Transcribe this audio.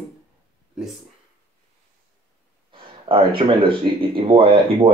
Listen. All right, tremendous. Boy.